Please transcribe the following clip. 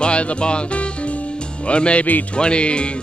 By the boss, or maybe 20.